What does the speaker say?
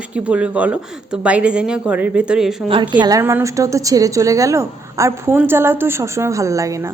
কি বলবে বলো তো, বাইরে জানি ঘরের ভেতরে এর সঙ্গে। আর খেলার মানুষটাও তো ছেড়ে চলে গেল, আর ফোন চালাতেও সবসময় ভালো লাগে না।